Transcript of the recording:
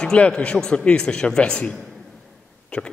Lehet, hogy sokszor észre se veszi. Csak